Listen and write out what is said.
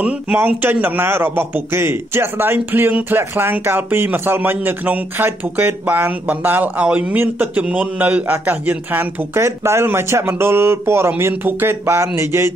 ម៉ោងចេញដំណើររបស់ពួកគេ។ ជាក់ស្ដែងភ្លៀងធ្លាក់ខ្លាំងកាលពីម្សិលមិញនៅក្នុងខេត្តភូកេត បានបណ្ដាលឲ្យមានទឹកជំនន់នៅអាកាសយានដ្ឋានភូកេត ដែលមជ្ឈមណ្ឌលព័ត៌មានភូកេតបាននិយាយ។